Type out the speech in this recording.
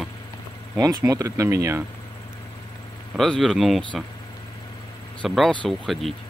Он смотрит на меня. Развернулся. Собрался уходить.